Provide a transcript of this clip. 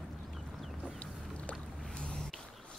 (no speech)